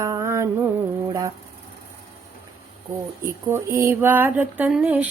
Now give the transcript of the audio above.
કાનુડા. કોઈ કોઈ વાર તને.